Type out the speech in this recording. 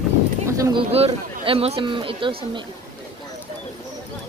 Musim gugur, musim itu semi.